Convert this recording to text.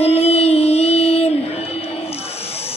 الضالين.